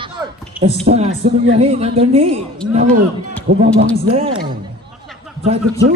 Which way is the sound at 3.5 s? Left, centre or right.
Right.